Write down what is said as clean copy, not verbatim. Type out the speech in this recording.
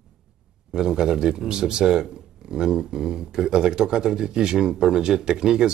Vetëm 4 ditë, sepse edhe këto 4 ditë ishin për me gjetë teknikën.